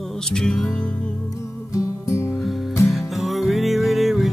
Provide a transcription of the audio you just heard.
Lost you. I really, really, really.